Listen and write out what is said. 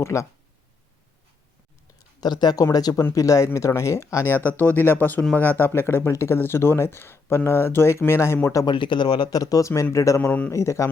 तर त्या कोंबड्याचे पण पिलं आहेत मित्रांनो हे. आणि आता तो दिल्यापासून मग आता आपल्याकडे मल्टी कलरचे दोन आहेत, पण जो एक मेन आहे मोठा मल्टी कलरवाला, तर तोच मेन ब्रीडर म्हणून इथे काम.